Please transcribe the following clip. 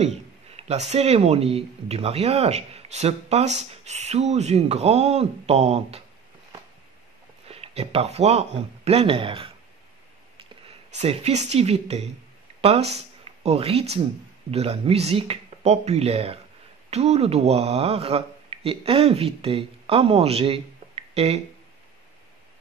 La cérémonie du mariage se passe sous une grande tente et parfois en plein air. Ces festivités passent au rythme de la musique populaire. Tout le douar est invité à manger et